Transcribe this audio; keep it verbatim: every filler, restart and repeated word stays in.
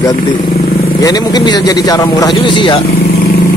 Ganti. Ya ini mungkin bisa jadi cara murah juga sih ya.